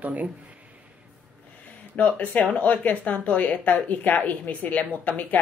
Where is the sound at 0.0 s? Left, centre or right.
Right.